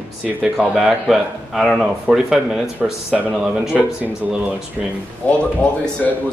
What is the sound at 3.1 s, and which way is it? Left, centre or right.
Speech, centre.